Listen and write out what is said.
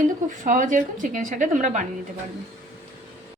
কিন্তু খুব সহজে এরকম চিকেন সাটে তোমরা বানিয়ে নিতে পারবে।